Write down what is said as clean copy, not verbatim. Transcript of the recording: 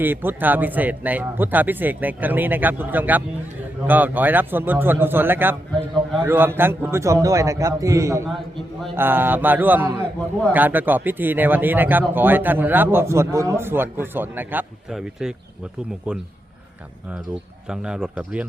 พุทธาภิเษกในครั้งนี้นะครับคุณผู้ชมครับ ก็ขอให้รับส่วนบุญส่วนกุศลแล้วครับ รวมทั้งคุณผู้ชมด้วยนะครับที่มาร่วมการประกอบพิธีในวันนี้นะครับ ขอให้ท่านรับส่วนบุญส่วนกุศลนะครับ พุทธาภิเษกวัตถุมงคล รูปตั้งหน้ารถกับเรียน